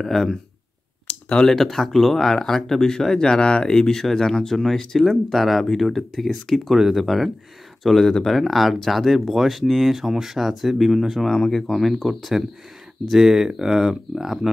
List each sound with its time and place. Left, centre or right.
0.0 s speech: centre
1.4 s speech: centre
7.8 s speech: centre
11.4 s speech: centre
11.7 s speech: centre